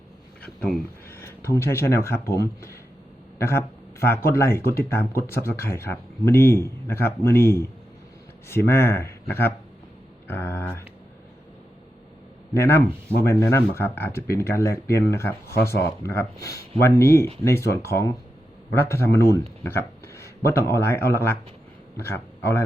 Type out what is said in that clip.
ครับธงชัย Channel ครับผม นะครับ ฝากกดไลค์กดติดตามกด Subscribe ครับมื้อนี้นะครับมื้อนี้ สิมานะครับ แนะนำบ่แม่นแนะนำหรอกครับ อาจจะเป็นการแลกเปลี่ยนนะครับข้อสอบนะครับ วันนี้ในส่วนของ รัฐธรรมนูญนะครับบ่ต้องเอาหลายเอาหลักๆนะครับเอา